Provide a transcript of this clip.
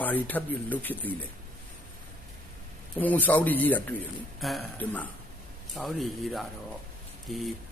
ဘာတွေထပ်ပြီးလုပ်ဖြစ်သေးလဲဘုံဘုံစာအုပ်တွေရေးတာတွေ့တယ်လေ အဲ ဒီမှာ စာအုပ်တွေရေးတာတော့ဒီ